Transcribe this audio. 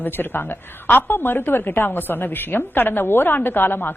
சந்திச்சிருக்காங்க. அப்ப மருத்துவர்கிட்ட அவங்க சொன்ன விஷயம், கடந்த ஓராண்டு காலமாக